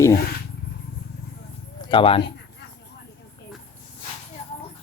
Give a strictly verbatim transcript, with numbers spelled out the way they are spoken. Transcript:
นี่ กาวาน